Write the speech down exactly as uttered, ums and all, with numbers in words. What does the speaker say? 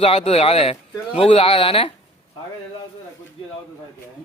తాగుతుంది కాదే, మూగు తాగదానే. తాగేది ఎలా తాగుతుందిరా? కొద్దిగా తాగుతుంది అయితే.